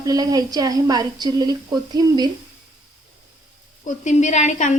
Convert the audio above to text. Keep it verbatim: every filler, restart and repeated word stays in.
आपल्याला घ्यायची आहे बारीक चिरलेली कोथिंबीर. कोथिंबीर आणि कांदा.